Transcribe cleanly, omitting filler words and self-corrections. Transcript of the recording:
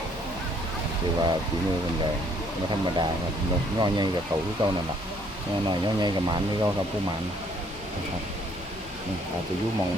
ถือว่าฝีมือเพิ่นก็บ่ธรรมดาครับ ยกยอใหญ่ก็เข้าคือเก่านั่นล่ะ ยอน้อยยอใหญ่ก็หมานคือเก่าครับ ผู้หมานนะครับ นี่อาจจะอยู่หม่อง